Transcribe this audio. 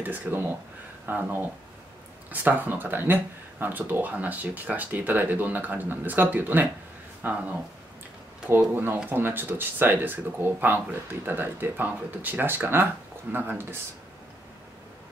ですけども、スタッフの方にね、ちょっとお話を聞かせていただいて、どんな感じなんですかっていうとね、こんなちょっと小さいですけど、こうパンフレットいただいて、パンフレットチラシかな、こんな感じです。